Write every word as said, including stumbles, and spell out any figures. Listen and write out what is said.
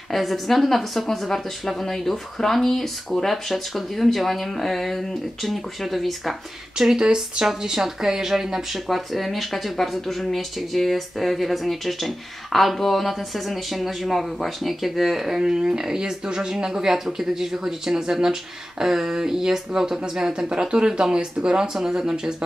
Ze względu na wysoką zawartość flawonoidów chroni skórę przed szkodliwym działaniem czynników środowiska. Czyli to jest strzał w dziesiątkę, jeżeli na przykład mieszkacie w bardzo dużym mieście, gdzie jest wiele zanieczyszczeń, albo na ten sezon jesienno-zimowy właśnie, kiedy jest dużo zimnego wiatru, kiedy gdzieś wychodzicie na zewnątrz, jest gwałtowna zmiana temperatury, w domu jest gorąco, na zewnątrz jest